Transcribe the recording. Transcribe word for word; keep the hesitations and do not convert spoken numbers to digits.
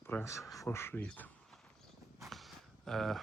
Press for Sheet. Е,